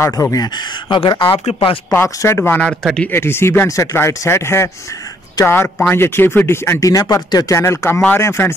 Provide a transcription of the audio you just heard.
हो गए हैं। अगर आपके पास Paksat 1R30 80 C band satellite set है, 4, 5 या 6 feet dish antenna पर तो चैनल कम आ रहे हैं फ्रेंड्स।